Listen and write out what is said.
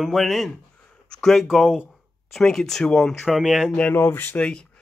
And went in. It's a great goal to make it 2-1 Tranmere, and then obviously